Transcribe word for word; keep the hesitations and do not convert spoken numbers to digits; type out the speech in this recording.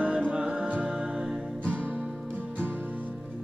Mind.